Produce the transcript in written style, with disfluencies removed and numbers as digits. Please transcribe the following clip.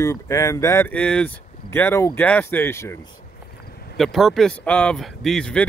And that is ghetto gas stations. The purpose of these videos.